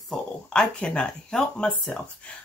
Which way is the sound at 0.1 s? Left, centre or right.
Centre.